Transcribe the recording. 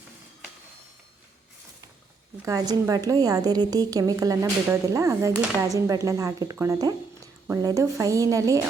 ಗಾಜಿನ ಬಾಟ್ಲು ಯಾವುದೇ ರೀತಿ ಕೆಮಿಕಲನ್ನು ಬಿಡೋದಿಲ್ಲ, ಹಾಗಾಗಿ ಗಾಜಿನ ಬಾಟ್ಲಲ್ಲಿ ಹಾಕಿಟ್ಕೊಳೋದೆ ಒಳ್ಳೆಯದು. ಫೈನಲಿ.